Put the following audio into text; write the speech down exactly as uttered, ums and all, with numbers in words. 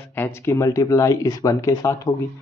H की multiply इस one के साथ होगी।